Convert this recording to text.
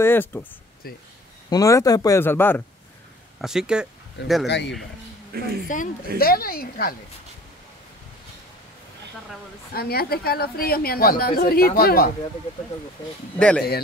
De estos. Sí. Uno de estos se puede salvar. Así que, dele. Dele y jale. A mí hasta escalofríos me andan dando ahorita. Dele.